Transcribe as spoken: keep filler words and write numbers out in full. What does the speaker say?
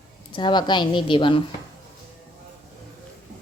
જાવા કાંઈ નહીં દેવાનું.